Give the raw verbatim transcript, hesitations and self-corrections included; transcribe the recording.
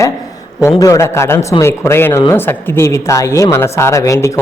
உங்களோட கடன் சுமை குறையணும்னு சக்தி தேவி தாயே மனசார வேண்டிக்கோ.